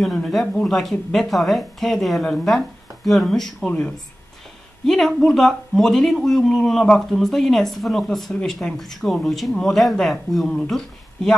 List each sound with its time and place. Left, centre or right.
0.0 s speech: centre
3.6 s speech: centre
4.8 s speech: centre